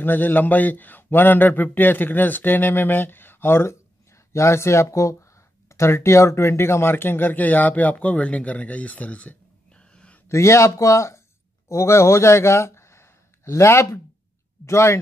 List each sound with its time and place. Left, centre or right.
0.0 s a man's voice: left
4.3 s speech: left
10.2 s a man's voice: left